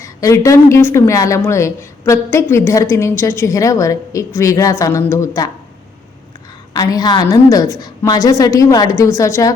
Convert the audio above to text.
Return gift मिळाल्यामुळे प्रत्येक विद्यार्थिनींच्या चेहऱ्यावर एक वेगळाच आनंद होता आणि हा आनंदच माझ्यासाठी वाढदिवसाच्या.